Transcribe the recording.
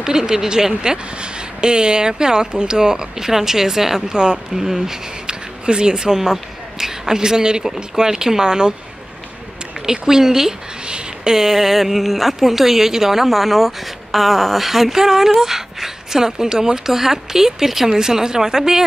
Super intelligente, e però appunto il francese è un po' così, insomma, ha bisogno di qualche mano e quindi appunto io gli do una mano a impararlo. Sono appunto molto happy perché mi sono trovata bene.